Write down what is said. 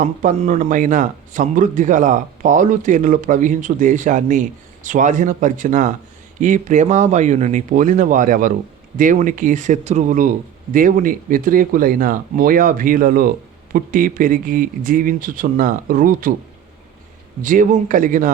సంపన్నమైన సమృద్ధి గల పాలు తేనెలు ప్రవహించు దేశాన్ని స్వాధీనపరిచిన ఈ ప్రేమామయుని పోలిన వారెవరు? దేవునికి శత్రువులు, దేవుని వ్యతిరేకులైన మోయాబీలలో పుట్టి పెరిగి జీవించుచున్న రూతు జీవం కలిగిన.